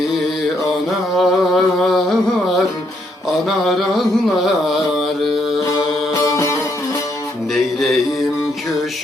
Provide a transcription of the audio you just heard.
Anar, anar ağlarım. Neyleyim köşk.